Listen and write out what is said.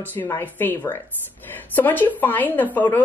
To my favorites. So once you find the photo